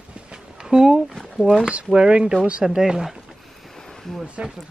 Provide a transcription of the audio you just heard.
Who was wearing those sandaler? Du er 66.